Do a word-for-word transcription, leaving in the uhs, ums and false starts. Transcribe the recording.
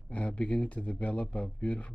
uh, beginning to develop a beautiful.